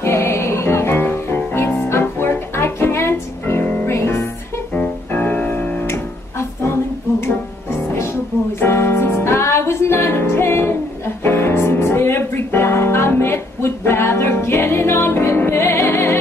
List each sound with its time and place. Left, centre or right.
0.0 s music: left
4.7 s music: left
7.9 s music: left